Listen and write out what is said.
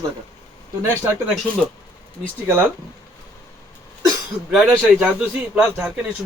টাকা। তো নেক্সট আরেকটা দেখ, সুন্দর মিষ্টি colour bridal sari, zardozi plus Jharkhand.